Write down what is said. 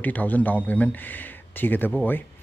40,000 down payment ꯊꯤꯒꯗꯕ ꯑꯣꯏ꯫